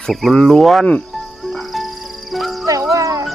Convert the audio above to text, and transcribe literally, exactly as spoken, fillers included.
สุขล้วน แต่ว่า